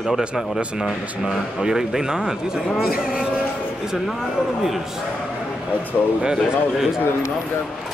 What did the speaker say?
Oh, that's not. Oh, that's a 9. That's a 9. Oh yeah, they nines. These are nines. These are 9 millimeters. I told you. That is crazy. When I was listening to them, I got.